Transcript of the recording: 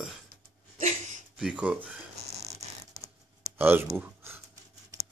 بيكو عاجبو.